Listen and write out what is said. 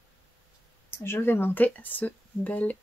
Je vais monter ce bel